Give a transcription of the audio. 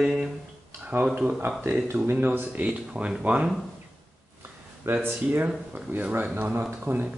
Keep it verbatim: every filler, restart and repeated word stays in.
How to update to Windows eight point one. That's here, but we are right now not connected.